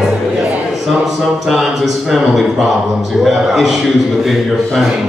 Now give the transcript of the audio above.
Sometimes it's family problems. You have issues within your family.